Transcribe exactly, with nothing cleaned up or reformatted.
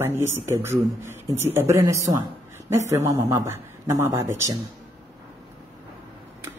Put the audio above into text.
No yɛ sikaduro no. Nti ɛberɛ no so a, mɛfrɛ mo ama maba na moaba abɛkye no.